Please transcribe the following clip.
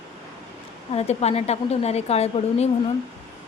आता ते पाण्यात टाकून ठेवणार आहे काळे पडू नये म्हणून.